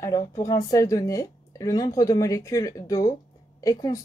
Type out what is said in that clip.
Alors pour un sel donné, le nombre de molécules d'eau est constant.